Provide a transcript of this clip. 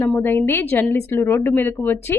నమోదైంది. జర్నలిస్టులు రోడ్డు మీదకు వచ్చి